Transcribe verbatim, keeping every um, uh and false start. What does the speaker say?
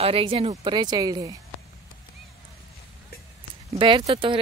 और एक जन ऊपरे चढ़ है। बैर तो तोहरे।